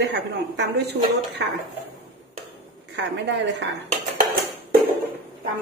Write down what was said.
เลยค่ะพี่น้องตามด้วยชูรสค่ะ ขาดไม่ได้เลยค่ะ ตาม